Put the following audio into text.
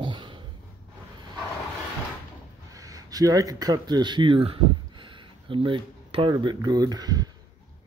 See, I could cut this here and make part of it good.